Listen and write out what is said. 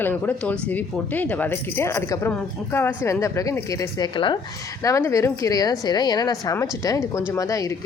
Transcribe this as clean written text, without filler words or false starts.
கூட தோல் சீவி போட்டு இதை வதக்கிட்டு அதுக்கப்புறம் முக்கால்வாசி வெந்த பிறகு இந்த கீரையை சேர்க்கலாம். நான் வந்து வெறும் கீரையை தான் செய்கிறேன். ஏன்னா நான் சமைச்சிட்டேன், இது கொஞ்சமாக தான் இருக்குது.